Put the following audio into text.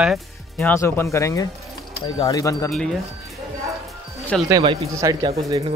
है, यहाँ से ओपन करेंगे भाई, गाड़ी बंद कर ली है। चलते हैं भाई पीछे साइड क्या कुछ देखने को।